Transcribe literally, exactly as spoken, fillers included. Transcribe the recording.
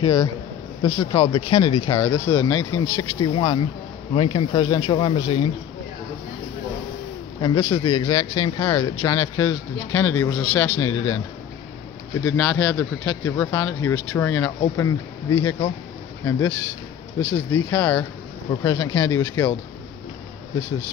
Here, this is called the Kennedy car. This is a nineteen sixty-one Lincoln Presidential Limousine. And this is the exact same car that John F. Kennedy was assassinated in. It did not have the protective roof on it. He was touring in an open vehicle. And this, this is the car where President Kennedy was killed. This is